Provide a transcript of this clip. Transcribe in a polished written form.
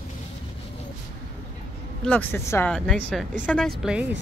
It looks, it's nicer. It's a nice place.